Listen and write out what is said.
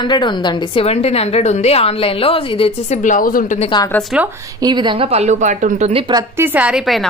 100 ఉందండి, 1700 ఉంది ఆన్లైన్లో. ఇది వచ్చేసి బ్లౌజ్ ఉంటుంది కాంట్రాస్ట్లో. ఈ విధంగా పళ్ళు పాటు ఉంటుంది ప్రతి శారీ పైన.